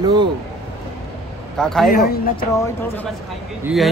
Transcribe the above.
लो का खाएगा? नच रहा हो थोड़ा। ये।